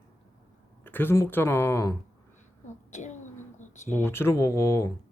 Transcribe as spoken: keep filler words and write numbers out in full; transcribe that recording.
계속 먹잖아. 억지로 먹는 거지. 뭐 억지로 먹어.